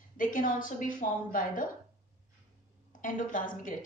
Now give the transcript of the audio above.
They can also be formed by the endoplasmic reticulum.